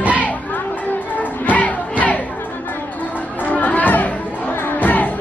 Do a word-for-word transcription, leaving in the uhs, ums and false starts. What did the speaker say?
Hey! Hey! Hey!